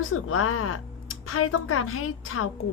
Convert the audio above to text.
รู้สึกว่าไพ่ต้องการให้ชาวกุมภ์